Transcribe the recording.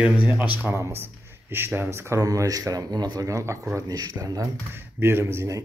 Yerimiz oshxonamiz. Eshiklarimiz, koronlar eshiklar ham o'rnatilgan, akkuratniy eshiklardan. Bu yerimiz yine.